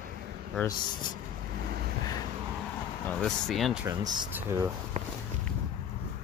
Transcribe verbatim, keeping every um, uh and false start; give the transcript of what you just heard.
First, oh, this is the entrance to.